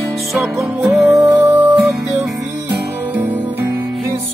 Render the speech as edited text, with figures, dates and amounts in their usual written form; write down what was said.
Só com o teu vigor.